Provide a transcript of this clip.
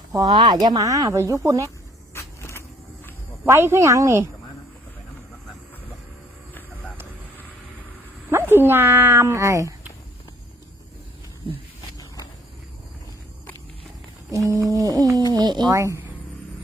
พออย่ามาไปอยุพุ่นเนี่ย ไว้คือหยังนี่ มันสิงามไอ้ โอ้ย